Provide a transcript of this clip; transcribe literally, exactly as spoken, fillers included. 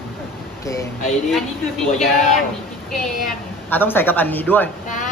แกง ไอ้นี่ อันนี้คือพริกแกงพริกแกง อ่ะต้องใส่กับอันนี้ด้วย ได้